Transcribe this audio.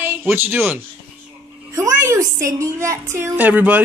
What you doing? Who are you sending that to? Everybody.